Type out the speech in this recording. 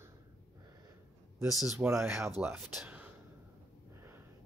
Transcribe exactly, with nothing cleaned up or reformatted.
This is what I have left.